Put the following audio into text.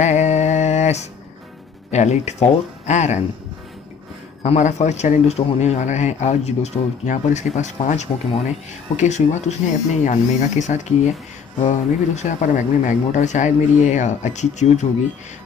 Elite four Aaron. हमारा first challenge दोस्तों होने वाला है आज। दोस्तों यहाँ पर इसके पास 5 पोकेमॉन है। ओके, शुरुआत उसने अपने यानमेगा के साथ की है। मैं भी दोस्तों यहाँ पर मैग्मोटर शायद मेरी ये अच्छी चूज होगी।